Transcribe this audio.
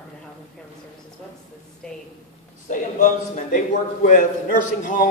Department of Health and Family Services. What's the state? State Ombudsman, they work with nursing homes.